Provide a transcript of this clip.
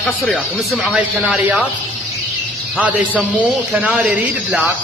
قصر وياكم، اسمعوا هاي الكناريات، هذا يسموه كناري red black.